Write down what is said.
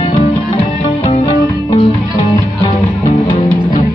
(no speech)